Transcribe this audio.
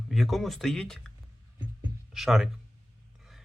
В якому стоїть шарик.